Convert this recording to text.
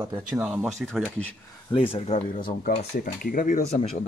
Alapját csinálom most itt, hogy a kis lézergravírozónkkal szépen kigravírozzam, és oda.